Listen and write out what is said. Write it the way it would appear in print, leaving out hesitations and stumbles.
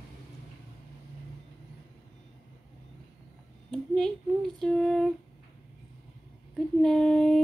Good night, Mister. Good night.